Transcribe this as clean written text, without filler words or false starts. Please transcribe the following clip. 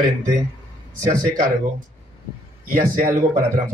Frente se hace cargo y hace algo para transformar.